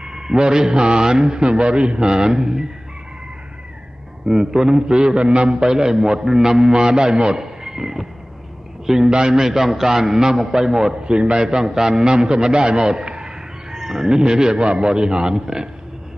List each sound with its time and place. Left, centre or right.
0.0 s a man's voice: centre
4.3 s a man's voice: centre
11.1 s a man's voice: right